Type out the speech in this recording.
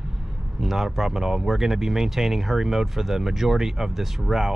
Not a problem at all. We're going to be maintaining hurry mode for the majority of this route.